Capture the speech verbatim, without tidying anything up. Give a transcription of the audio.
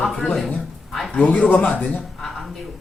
필요가 아, 그러네요. 있냐? 아니, 여기로 가면 안 되냐? 아, 안 돼요.